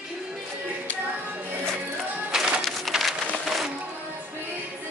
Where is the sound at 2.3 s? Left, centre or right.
Centre.